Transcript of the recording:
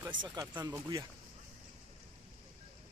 कसं करताना बघूया.